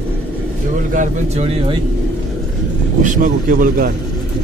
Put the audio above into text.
Cable car पनि चढ्यो है, कुस्माको cable car.